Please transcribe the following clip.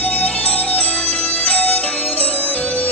(no speech)